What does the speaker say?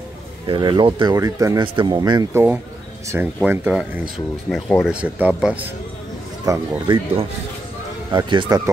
El elote ahorita en este momento se encuentra en sus mejores etapas. Están gorditos. Aquí está todo.